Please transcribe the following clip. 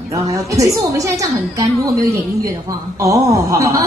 然后还要退。其实我们现在这样很干，如果没有一点音乐的话。哦，好。